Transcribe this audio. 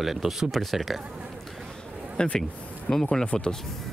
Lento, súper cerca. En fin, vamos con las fotos.